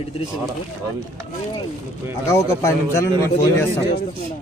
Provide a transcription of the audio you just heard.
అక్క, ఒక 10 నిమిషాలు నేను ఫోన్ చేస్తాను.